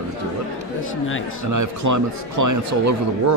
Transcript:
To do it. That's nice. And I have clients all over the world.